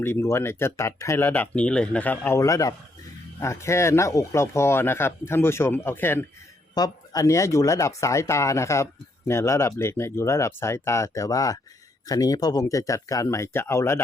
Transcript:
ริมรั้วเนี่ยจะตัดให้ระดับนี้เลยนะครับ เอาระดับ แค่หน้าอกเราพอนะครับ ท่านผู้ชมเอาแค่เพราะอันเนี้ยอยู่ระดับสายตานะครับเนี่ยระดับเหล็กเนี่ยอยู่ระดับสายตา แต่ว่าคราวนี้พ่อพงจะจัดการใหม่จะเอาระดับ